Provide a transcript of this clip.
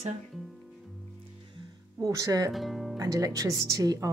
Water and electricity are